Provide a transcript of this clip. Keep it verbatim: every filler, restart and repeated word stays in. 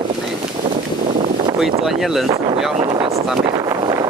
非专业人士不要摸，就是上面。